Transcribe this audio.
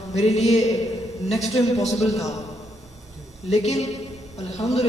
मेरे लिए next to impossible था। लेकिन अल्हम्दुलिल्लाह।